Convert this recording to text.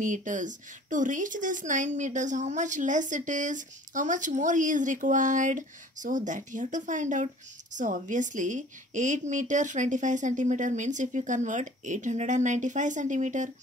Meters. To reach this 9 meters, how much less it is, how much more he is required? So that you have to find out. So obviously 8 meter 25 centimeter means if you convert 895 centimeter.